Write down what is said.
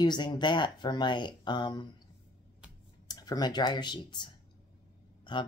Using that for my dryer sheets. How